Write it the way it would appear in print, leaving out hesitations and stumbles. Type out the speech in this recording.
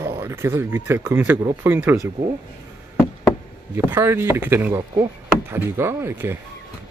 이렇게 해서 밑에 금색으로 포인트를 주고, 이게 팔이 이렇게 되는 것 같고 다리가 이렇게.